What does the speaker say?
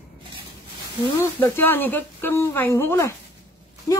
Ừ, được chưa? Nhìn cái vành mũ này. Như